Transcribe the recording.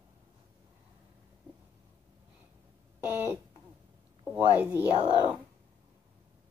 It was yellow.